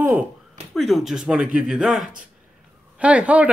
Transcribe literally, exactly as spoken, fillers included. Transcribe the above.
We don't just want to give you that. Hey, hold